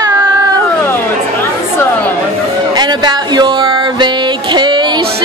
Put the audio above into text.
Oh, it's awesome. And about your vacation.